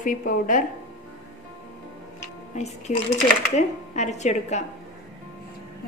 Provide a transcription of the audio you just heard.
Coffee powder, ice cube ചേർത്ത് അരച്ചെടുക്കാം.